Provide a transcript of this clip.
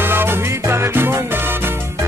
La hojita de limón.